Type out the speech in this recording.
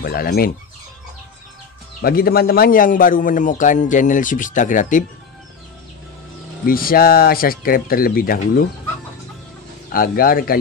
Alamin. Bagi teman-teman yang baru menemukan channel Subista Kreatif, bisa subscribe terlebih dahulu agar kalian